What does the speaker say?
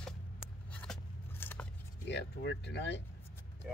You have to work tonight?